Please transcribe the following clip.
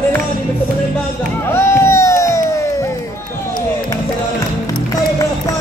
Barcelona.